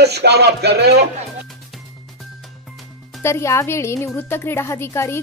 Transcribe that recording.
काम आप कर रहे हो. तर यावेळी निवृत्त क्रीडा अधिकारी.